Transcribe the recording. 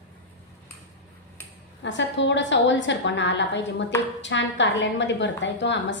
असा थोडासा ओलसरपणा आला पाहिजे, मग ते छान कारल्यांमध्ये भरता येतो हा मसाला.